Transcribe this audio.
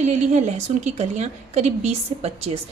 ले ली है लहसुन की कलियां करीब 20 से 25।